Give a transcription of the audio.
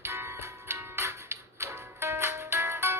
(no speech)